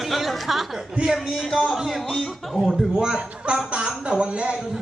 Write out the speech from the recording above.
ดีเหรอคะ พี่เอมมี่ก็พี่เอมมี่โอ้โหถือว่าตามแต่วันแรกจนถึง